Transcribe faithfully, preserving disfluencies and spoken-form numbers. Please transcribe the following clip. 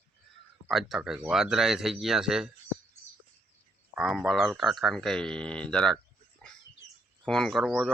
આજ તો કંઈક વાદરાય થઈ ગયા છે. આંબાલાલ કાકાને કંઈ જરાક ફોન કરવો. જો.